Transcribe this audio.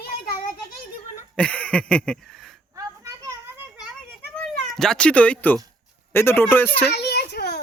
যাচ্ছি তো, এই তো টোটো এসছে।